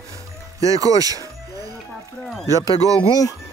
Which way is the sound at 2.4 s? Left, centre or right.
Right.